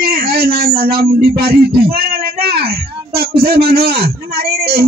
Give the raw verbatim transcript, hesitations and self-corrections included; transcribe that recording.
Eh, na, na, na ni baridi. Ore ole Noa Anza kusema Noa. Mariri.